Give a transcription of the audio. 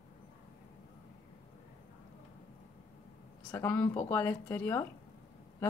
Sacamos un poco al exterior. Lo